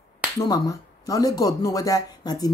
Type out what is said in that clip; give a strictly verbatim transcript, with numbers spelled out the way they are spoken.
No mama. Na only God know whether na the.